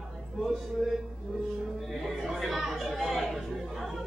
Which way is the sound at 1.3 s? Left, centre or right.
Centre.